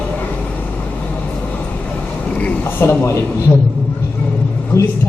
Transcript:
আসসালামু আলাইকুম। গুলিস্তান।